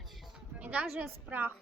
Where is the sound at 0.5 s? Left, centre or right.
Centre.